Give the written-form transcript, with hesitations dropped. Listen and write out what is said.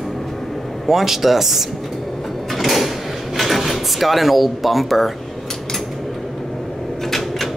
Watch this. It's got an old bumper.